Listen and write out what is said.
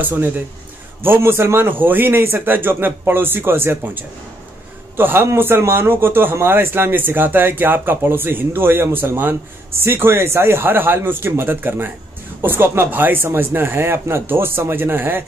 सोने दे। वो मुसलमान हो ही नहीं सकता जो अपने पड़ोसी को अजियत पहुंचाए। तो हम मुसलमानों को तो हमारा इस्लाम ये सिखाता है कि आपका पड़ोसी हिंदू हो या मुसलमान, सिख हो या ईसाई, हर हाल में उसकी मदद करना है, उसको अपना भाई समझना है, अपना दोस्त समझना है।